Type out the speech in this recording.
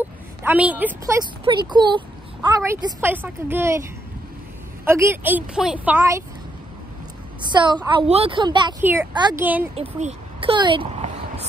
I mean, this place is pretty cool. I rate this place like a good 8.5. So I would come back here again if we could.